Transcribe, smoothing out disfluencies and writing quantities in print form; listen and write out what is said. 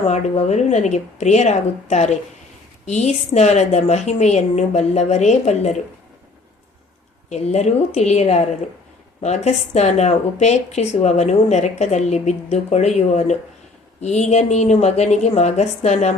ಮಾಡುವವರು ನನಗೆ ಪ್ರಿಯರಾಗುತ್ತಾರೆ. ಈ ಸ್ನಾನದ ಮಹಿಮೆಯನ್ನು ಬಲ್ಲವರೇ ಬಲ್ಲರು, ಎಲ್ಲರೂ ತಿಳಿಯಲಾರರು. ಮಾಘಸ್ನಾನ ಉಪೇಕ್ಷಿಸುವವನು ನರಕದಲ್ಲಿ ಬಿದ್ದು ಕೊಳೆಯುವನು. ಈಗ ನೀನು ಮಗನಿಗೆ ಮಾಘಸ್ನಾನ.